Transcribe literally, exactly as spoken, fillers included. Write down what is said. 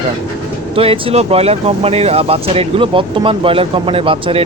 তো এই ছিল ব্রয়লার কোম্পানির বাচ্চা রেটগুলো। বর্তমান ব্রয়লার কোম্পানির বাচ্চা রেট।